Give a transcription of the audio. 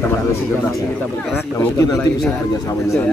Kita bergerak. Nah, mungkin nanti bisa kerjasama dengan.